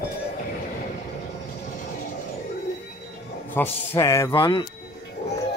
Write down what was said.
For 7.